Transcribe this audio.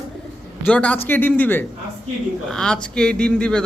জোড়াটা আজকে ডিম দিবে? আজকে ডিম পাবে। আজকে ডিম দিবে।